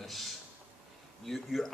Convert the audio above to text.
Your